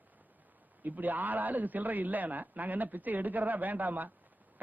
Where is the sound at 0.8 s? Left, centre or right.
Right.